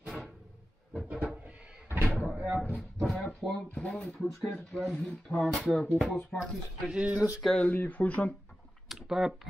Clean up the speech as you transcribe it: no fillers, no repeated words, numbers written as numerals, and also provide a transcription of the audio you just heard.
Der er brød i køleskabet, der er en hel pakke rugbrød faktisk. Det hele skal i fryseren. Der er